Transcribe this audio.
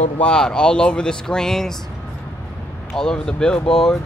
Worldwide, all over the screens, all over the billboards.